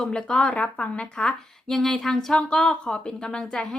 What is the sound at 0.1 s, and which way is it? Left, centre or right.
Speech, left.